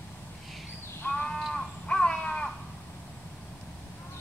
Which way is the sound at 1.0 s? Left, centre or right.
Centre.